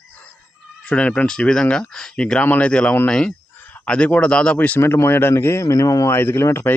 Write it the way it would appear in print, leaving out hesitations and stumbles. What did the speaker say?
చూడండి ఫ్రెండ్స్, ఈ విధంగా ఈ గ్రామాలు అయితే ఇలా ఉన్నాయి. అది కూడా దాదాపు ఈ సిమెంట్ మోయడానికి మినిమం 5 కిలోమీటర్.